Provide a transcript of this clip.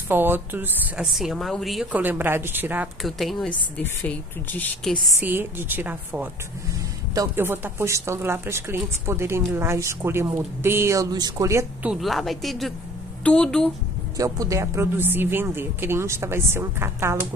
Fotos, assim, a maioria que eu lembrar de tirar, porque eu tenho esse defeito de esquecer de tirar foto. Então, eu vou estar postando lá para as clientes poderem ir lá escolher modelo, escolher tudo. Lá vai ter de tudo que eu puder produzir e vender. Aquele Insta vai ser um catálogo.